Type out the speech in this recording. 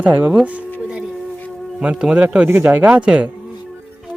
কোথায় বাবু? মানে তোমাদের একটা ওইদিকে জায়গা আছে?